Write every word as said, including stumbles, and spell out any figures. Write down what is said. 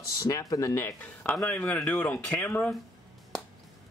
Snapping the neck. I'm not even going to do it on camera.